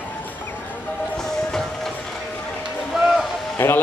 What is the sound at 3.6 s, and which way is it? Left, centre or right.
Speech, left.